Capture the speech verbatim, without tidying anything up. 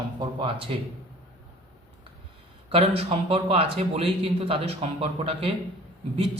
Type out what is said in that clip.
সম্পর্ক আছে, কারণ সম্পর্ক আছে বলেই কিন্তু তাদের সম্পর্কটাকে।